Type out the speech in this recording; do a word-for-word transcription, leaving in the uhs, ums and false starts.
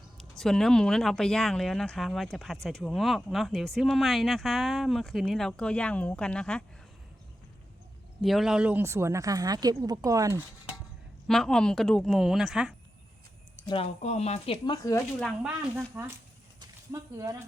ส่วนเนื้อหมูนั้นเอาไปย่างแล้วนะคะ ว่าจะผัดใส่ถั่วงอกเนาะเดี๋ยวซื้อมาใหม่นะคะ เมื่อคืนนี้เราก็ย่างหมูกันนะคะ เดี๋ยวเราลงสวนนะคะ หาเก็บอุปกรณ์ มาอ่อมกระดูกหมูนะคะ เราก็มาเก็บมะเขืออยู่หลังบ้านนะคะ มะเขือนะคะ